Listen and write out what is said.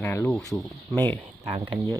นาดลูกสูบไม่ต่างกันเยอะ